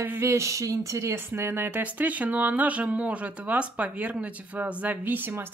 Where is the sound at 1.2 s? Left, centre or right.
Right.